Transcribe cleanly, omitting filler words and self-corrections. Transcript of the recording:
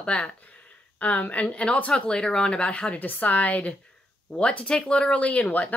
That. And I'll talk later on about how to decide what to take literally and what